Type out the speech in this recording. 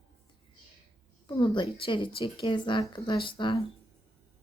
Bunu da içeri çekeriz arkadaşlar.